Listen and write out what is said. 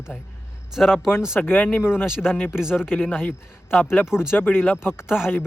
आहे. जर आपण सगळ्यांनी मिळून अशी धान्य प्रिझर्व केली नाहीत, तर आपल्या पुढच्या पिढीला फक्त हायब्रिड.